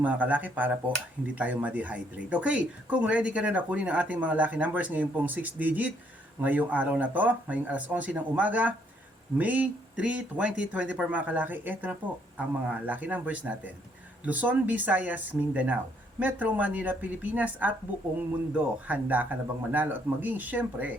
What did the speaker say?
Mga kalaki, para po hindi tayo ma-dehydrate. Okay, kung ready ka na na kunin ang ating mga lucky numbers ngayon pong 6 digit, ngayong araw na to, ngayong alas 11 ng umaga, May 3, 2024 mga kalaki, eto na po ang mga lucky numbers natin. Luzon, Visayas, Mindanao, Metro Manila, Pilipinas at buong mundo. Handa ka na bang manalo at maging syempre